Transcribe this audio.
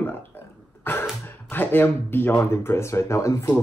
I am beyond impressed right now and full of